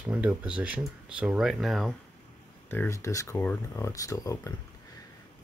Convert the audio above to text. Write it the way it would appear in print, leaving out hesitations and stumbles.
Window position. So right now, there's Discord. Oh, it's still open.